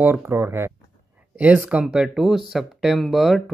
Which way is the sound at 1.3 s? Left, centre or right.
Right.